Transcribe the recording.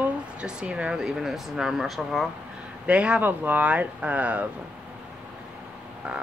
Just so you know, that even though this is not a Marshall haul, they have a lot of